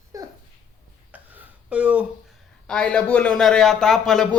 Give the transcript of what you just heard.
अयो, आईला बोलवणार आहे आता, आपाला.